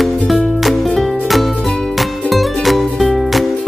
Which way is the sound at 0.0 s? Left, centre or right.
Centre.